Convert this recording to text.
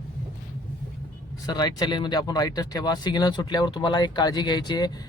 Sir, राईटच्या लेनमध्ये आपण राईटच ठेवा. Signal सुटल्यावर तुम्हाला एक काळजी घ्यायची आहे.